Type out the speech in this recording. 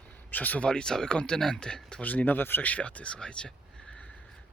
Przesuwali całe kontynenty, tworzyli nowe wszechświaty, słuchajcie.